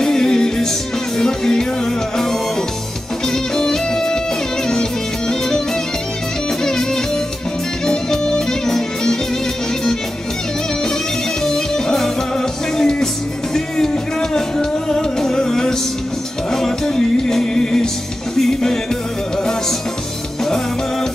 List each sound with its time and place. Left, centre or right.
0.0 s music: centre
3.3 s music: centre
7.8 s music: centre
11.4 s music: centre
14.3 s music: centre